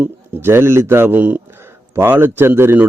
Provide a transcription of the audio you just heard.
ஜெயலலிதாவும் பாலச்சந்தரினுடைய.